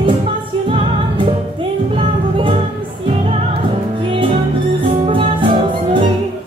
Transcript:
Y pasional, temblando de ansiedad, quiero en tus brazos morir.